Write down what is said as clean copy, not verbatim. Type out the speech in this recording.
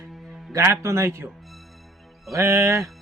ગાયબ તો નહીં થયો હવે.